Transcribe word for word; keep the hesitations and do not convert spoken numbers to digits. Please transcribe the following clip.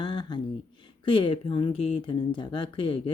하니 그의 병기 드는 자가 그에게.